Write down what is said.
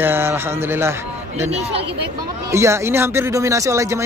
Ya, alhamdulillah. Dan Indonesia lagi baik banget nih. Iya, ini hampir didominasi oleh jemaah.